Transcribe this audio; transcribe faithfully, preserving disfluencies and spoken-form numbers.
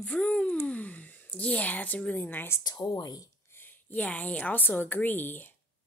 Vroom. Yeah, that's a really nice toy. Yeah, I also agree.